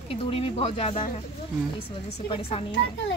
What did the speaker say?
की दूरी भी बहुत ज़्यादा है, इस वजह से परेशानी है।